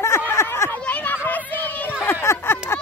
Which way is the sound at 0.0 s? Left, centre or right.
Left.